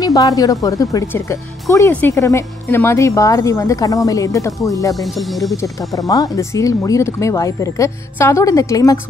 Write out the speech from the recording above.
பாரதியோட போகிறது பிடிச்சிருக்கு. கூடிய சீக்கிரமே இந்த மாதிரி பாரதி வந்து கண்ணம்மா மேலே எந்த தப்பும் இல்லை அப்படின்னு சொல்லி நிரூபிச்சதுக்கு அப்புறமா இந்த சீரியல் முடியறதுக்குமே வாய்ப்பு இருக்கு. ஸோ அதோட இந்த கிளைமேக்ஸ்.